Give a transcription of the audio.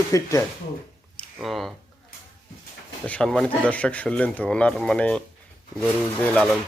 ফিটটা। ও, সম্মানিত দর্শক শুনলেন তো, ওনার মানে গরু যে লালন।